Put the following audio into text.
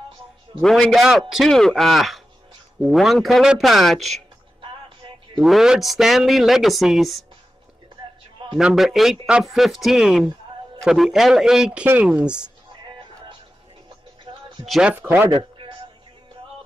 Going out to one color patch, Lord Stanley Legacies, number 8 of 15 for the LA Kings, Jeff Carter.